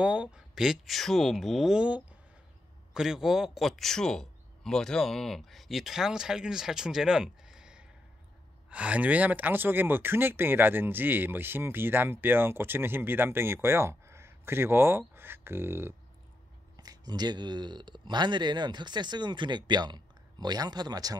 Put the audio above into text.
배추, 무, 그리고 고추 뭐 등 이 토양 살균 살충제는 왜냐하면 땅속에 뭐 균핵병이라든지 뭐 흰비단병, 고추는 흰비단병이 있고요. 그리고 이제 마늘에는 흑색 썩은 균핵병, 뭐 양파도 마찬가지.